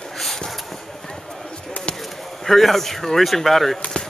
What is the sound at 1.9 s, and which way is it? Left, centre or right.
Speech, centre.